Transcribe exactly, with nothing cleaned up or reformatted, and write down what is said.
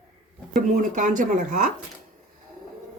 மூணு காஞ்ச மிளகா.